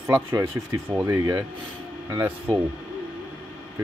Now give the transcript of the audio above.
Fluctuates 54, there you go. And that's full.